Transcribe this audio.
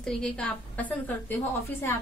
तरीके का आप पसंद करते हो, ऑफिस है।